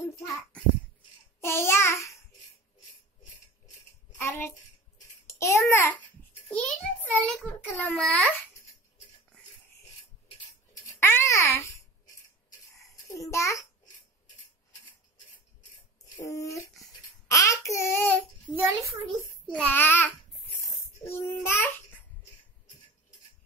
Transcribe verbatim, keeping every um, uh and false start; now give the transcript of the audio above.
ஐயா ஏமா இது சொல்லி கொடுக்கலாமா? ஆ இந்த ஆக்கு சொல்லி புடிக்கல இந்த.